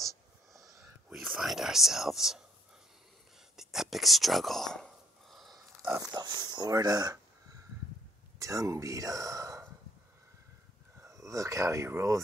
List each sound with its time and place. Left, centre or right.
1.4 s speech: centre
3.5 s whispering: centre
5.9 s speech: right
8.4 s speech: right
11.0 s speech: right